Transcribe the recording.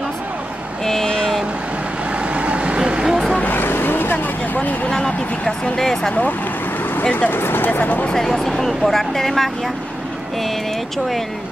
Incluso nunca nos llegó ninguna notificación de desalojo. El desalojo se dio así como por arte de magia. De hecho, el